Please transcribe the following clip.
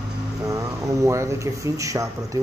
Tá? Uma moeda que é fim de chapa, tem